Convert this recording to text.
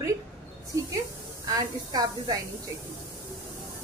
ठीक है, एंड इसका आप डिजाइनिंग चेक कीजिए।